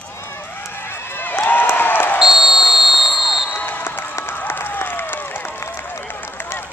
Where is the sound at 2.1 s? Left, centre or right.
Centre.